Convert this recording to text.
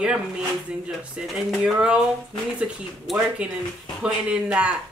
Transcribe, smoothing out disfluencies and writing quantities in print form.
You're amazing, Justin. And Euro, you need to keep working and putting in that.